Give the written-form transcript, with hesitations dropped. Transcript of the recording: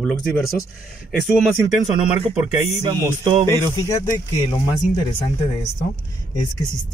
Blogs Diversos. Estuvo más intenso, ¿no, Marco? Porque ahí íbamos todos. Pero fíjate que lo más interesante de esto es que